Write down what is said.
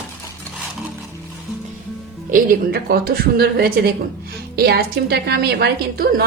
এই দেখুন এটা কত সুন্দর হয়েছে। দেখুন এই আইসক্রিমটাকে আমি এবারে কিন্তু